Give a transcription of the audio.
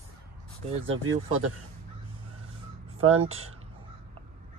Here's the view for the front.